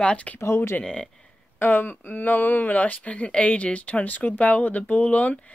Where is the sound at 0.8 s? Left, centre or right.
Centre.